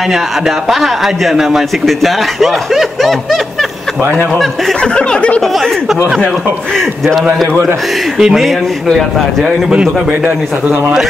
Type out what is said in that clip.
Nanya ada apa aja nama cichlidnya? Wah, Om. Banyak, Om. Banyak, Om. Jangan nanya gue dah. Ini mendingan lihat aja, ini bentuknya beda nih satu sama lain.